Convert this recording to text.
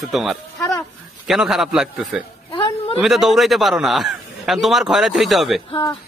তোমার খারাপ। কেন খারাপ লাগতেছে? তুমি তো দৌড়াইতে পারো না, এখন তোমার খয়রাতি হইতে হবে। হ্যাঁ।